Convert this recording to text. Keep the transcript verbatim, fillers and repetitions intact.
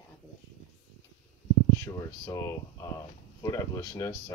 Abolitionists? Sure. So, um, Florida Abolitionists.